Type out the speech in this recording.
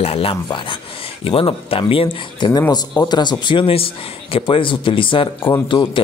La lámpara. Y bueno, también tenemos otras opciones que puedes utilizar con tu